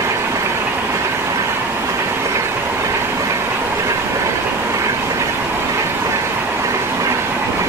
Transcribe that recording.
(no speech)